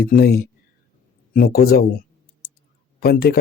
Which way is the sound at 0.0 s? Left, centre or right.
Left.